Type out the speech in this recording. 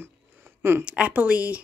Appley.